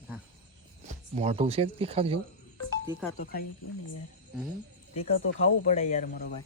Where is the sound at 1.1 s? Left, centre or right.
Right.